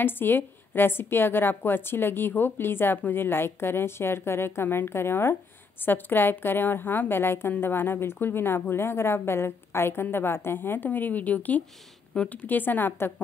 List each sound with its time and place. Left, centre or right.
0.0 s a woman's voice: left